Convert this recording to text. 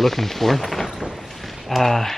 Looking for.